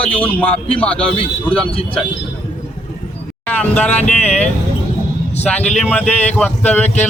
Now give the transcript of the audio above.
घेऊन माफी मागावी, एवढीच आमची इच्छा आहे. आमदाराने सांगलीमध्ये एक वक्तव्य केलं.